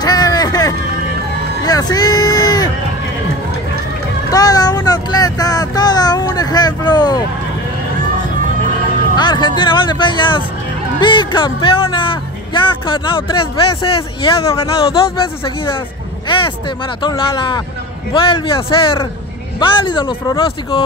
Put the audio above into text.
Cheve. Y así, toda una atleta, todo un ejemplo. Argentina Valdepeñas, bicampeona, ya ha ganado 3 veces y ha ganado 2 veces seguidas este Maratón Lala. Vuelve a ser válido los pronósticos.